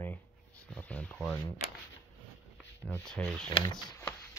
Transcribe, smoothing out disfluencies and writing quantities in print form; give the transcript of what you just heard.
It's nothing important. Notations.